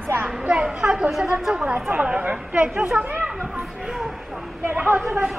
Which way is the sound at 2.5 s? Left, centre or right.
Right.